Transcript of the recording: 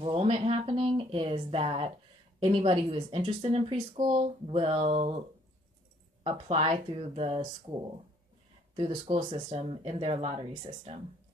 Enrollment happening is that anybody who is interested in preschool will apply through the school system in their lottery system.